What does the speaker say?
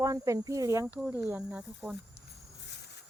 มันเป็นพี่เลี้ยงทุเรียนนะทุกคน